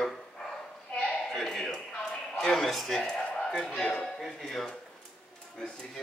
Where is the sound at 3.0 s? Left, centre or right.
Centre.